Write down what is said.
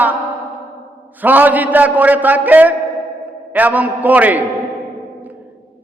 সহযোগিতা করে থাকে এবং করে।